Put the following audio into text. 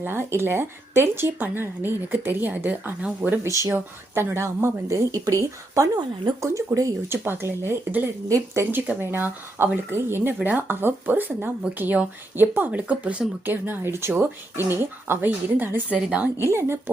இல்லை தெரிஞ்சே பண்ணாலான்னு எனக்கு தெரியாது. ஆனால் ஒரு விஷயம், தன்னோட அம்மா வந்து இப்படி பண்ணுவாளான்னு கொஞ்சம் கூட யோசிச்சு பார்க்கல. இதுல இருந்தே தெரிஞ்சுக்க வேணாம், அவளுக்கு என்னை விட அவ புருஷன் தான் முக்கியம். எப்போ அவளுக்கு புருஷன் முக்கியம்னு ஆயிடுச்சோ இனி அவ இருந்தாலும் சரிதான், இல்லைன்னு.